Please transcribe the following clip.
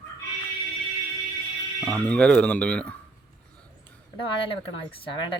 ആ മീൻകാർ വരുന്നുണ്ട് മീൻ. ഇവിടെ വാഴയില വെക്കണോ എക്സ്ട്രാ? വേണ്ട.